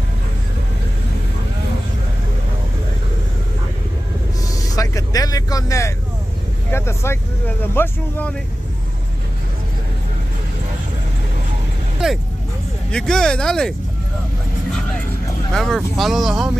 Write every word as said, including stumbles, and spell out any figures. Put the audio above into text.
Psychedelic on that. You got the psych, the mushrooms on it. Hey, you good, Ale? Remember, follow the homie.